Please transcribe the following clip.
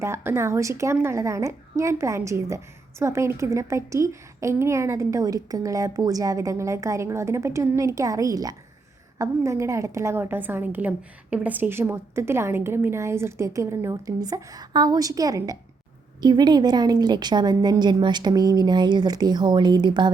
ഒന്ന് ആഘോഷിക്കാം എന്നുള്ളതാണ് ഞാൻ പ്ലാൻ ചെയ്തത്. സോ അപ്പോൾ എനിക്കിതിനെപ്പറ്റി എങ്ങനെയാണ് അതിന്റെ ഒരുക്കങ്ങൾ, പൂജാവിധങ്ങൾ, കാര്യങ്ങളോ അതിനെപ്പറ്റി ഒന്നും എനിക്കറിയില്ല. അപ്പം ഞങ്ങളുടെ അടുത്തുള്ള ക്വാർട്ടേഴ്സ് ആണെങ്കിലും ഇവിടെ സ്റ്റേഷൻ മൊത്തത്തിലാണെങ്കിലും വിനായക ചതുർത്ഥിയൊക്കെ ഇവർ നോർത്ത് ഇന്ത്യൻസ് ആഘോഷിക്കാറുണ്ട്. ഇവിടെ ഇവരാണെങ്കിൽ രക്ഷാബന്ധൻ, ജന്മാഷ്ടമി, വിനായക ചതുർത്ഥി, ഹോളി, ദീപാവലി.